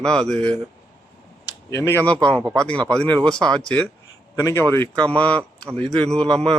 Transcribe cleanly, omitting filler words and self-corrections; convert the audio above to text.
அது என்றைக்கா இருந்தாலும் இப்போ பார்த்தீங்களா 17 வருஷம் ஆச்சு. இத்தனைக்கும் அவர் இக்காமல் அந்த இது எதுவும் இல்லாமல்.